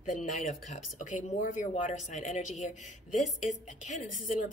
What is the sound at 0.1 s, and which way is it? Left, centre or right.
Speech, left.